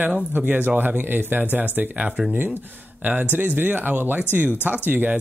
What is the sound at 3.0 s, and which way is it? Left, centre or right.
Speech, right.